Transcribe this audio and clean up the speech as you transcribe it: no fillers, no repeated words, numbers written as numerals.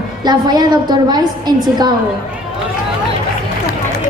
La falla Dr. Weiss en Chicago.